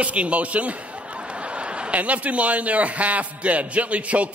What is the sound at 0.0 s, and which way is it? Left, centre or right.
A man's voice, right.